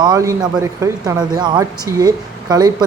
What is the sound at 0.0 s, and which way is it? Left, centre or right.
Speech, centre.